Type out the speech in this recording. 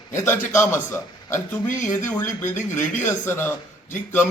हें तांचें काम आसता. आनी तुमी येदी व्हडली बिल्डींग रेडी आसतना जी कमी.